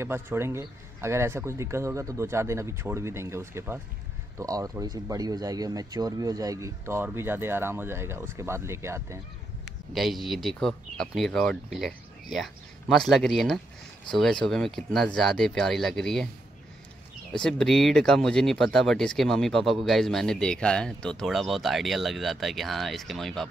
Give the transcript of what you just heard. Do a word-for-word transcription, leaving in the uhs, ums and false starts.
के पास छोड़ेंगे। अगर ऐसा कुछ दिक्कत होगा तो दो चार दिन अभी छोड़ भी देंगे उसके पास, तो और थोड़ी सी बड़ी हो जाएगी और मैच्योर भी हो जाएगी, तो और भी ज़्यादा आराम हो जाएगा। उसके बाद लेके आते हैं। गाइस ये देखो अपनी रॉटवीलर, या मस्त लग रही है ना, सुबह सुबह में कितना ज़्यादा प्यारी लग रही है। वैसे ब्रीड का मुझे नहीं पता, बट इसके मम्मी पापा को गाइस मैंने देखा है तो थोड़ा बहुत आइडिया लग जाता है कि हाँ इसके मम्मी पापा।